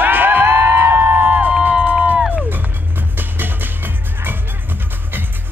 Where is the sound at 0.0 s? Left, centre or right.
Right.